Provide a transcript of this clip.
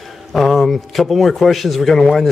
Couple more questions. We're going to wind this.